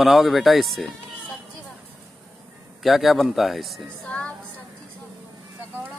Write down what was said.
बनाओगे बेटा इससे? सब्जी। क्या क्या बनता है इससे? साग, सब्जी।